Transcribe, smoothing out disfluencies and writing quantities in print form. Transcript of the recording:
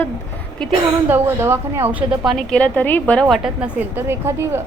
किती म्हणून दवाखाने, औषधं पाणी केलं तरी बरं वाटत नसेल तर एखादी.